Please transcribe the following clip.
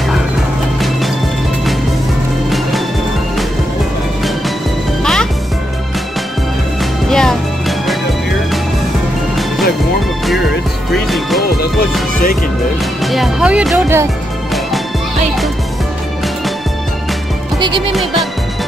Huh? Yeah. Right up here. It's like warm up here. It's freezing cold. That's why she's shaking, babe. Yeah. How you do that? Ay, ito. Okay, give me my bag.